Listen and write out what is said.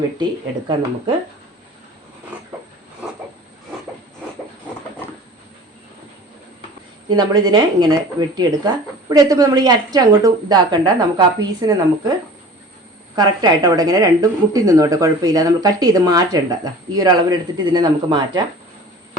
വെട്ടി എടുക്കാം നമുക്ക്. ഇനി നമ്മളിതിനെ ഇങ്ങനെ വെട്ടിയെടുക്കുക. ഇവിടെ എത്തുമ്പോൾ നമ്മൾ ഈ അറ്റം അങ്ങോട്ട് ഇതാക്കണ്ട, നമുക്ക് ആ പീസിനെ നമുക്ക് കറക്റ്റായിട്ട് അവിടെ ഇങ്ങനെ രണ്ടും മുട്ടി നിന്നോട്ടെ, കുഴപ്പമില്ല. നമ്മൾ കട്ട് ചെയ്ത് മാറ്റണ്ട. ഈ ഒരു അളവിലെടുത്തിട്ട് ഇതിനെ നമുക്ക് മാറ്റാം.